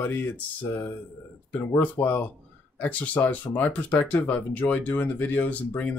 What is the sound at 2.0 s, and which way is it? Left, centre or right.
Speech, left.